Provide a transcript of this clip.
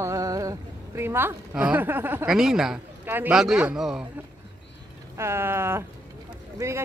Prima? Oo. Kanina. Kanina. Bago yun, oo. Binigay.